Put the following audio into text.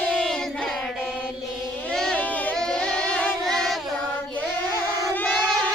लड़ ले।